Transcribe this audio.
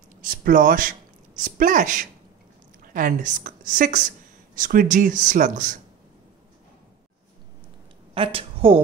Splosh, Splash, and 6 Squidgy Slugs. At home,